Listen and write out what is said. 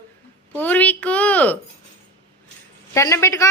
పూర్వీకు దండం పెట్టుకో.